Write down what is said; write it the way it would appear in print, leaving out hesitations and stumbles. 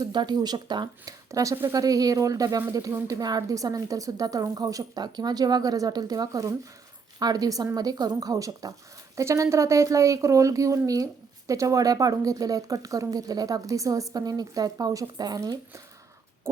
सुद्धा ठेवू शकता. तर अशा प्रकारे हे रोल डब्यामध्ये ठेवून तुम्ही 8 दिवसानंतर सुद्धा तळून खाऊ शकता किंवा जेव्हा गरज वाटेल तेव्हा करून 8 दिवसांमध्ये करून खाऊ शकता. त्याच्यानंतर आता यातला एक रोल घेऊन मी त्याच्या वड्या पाडून घेतलेल्या आहेत, कट करून घेतलेल्या आहेत. अगदी सहजपणे निघत आहेत, पाहू शकताय. आणि